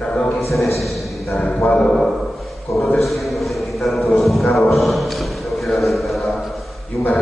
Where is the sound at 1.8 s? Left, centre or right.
Centre.